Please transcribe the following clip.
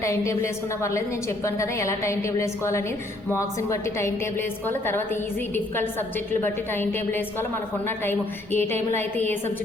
Time table వేసుకున్నా పర్లేదు. నేను చెప్పాను కదా ఎలా టైం టేబుల్ వేసుకోవాలని. మార్క్స్ని బట్టి టైం టేబుల్ వేసుకోవాలి. తర్వాత ఈజీ డిఫికల్ట్ సబ్జెక్టులు బట్టి టైం టేబుల్ వేసుకోవాలి. మనకున్న టైము ఏ టైంలో అయితే ఏ సబ్జెక్ట్.